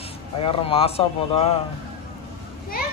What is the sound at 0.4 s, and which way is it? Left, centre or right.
Speech, left.